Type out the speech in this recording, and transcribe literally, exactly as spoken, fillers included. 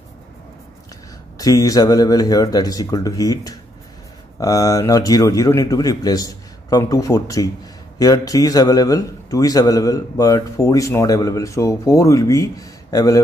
three is available here, that is equal to hit. Uh, now zero, zero need to be replaced from two four three. Here three is available, two is available, but four is not available. So four will be available.